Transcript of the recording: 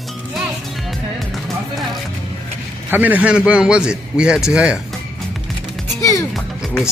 How many honey bun was it we had to have? 2. It was.